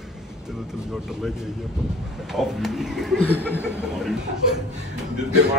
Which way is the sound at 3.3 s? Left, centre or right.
Centre.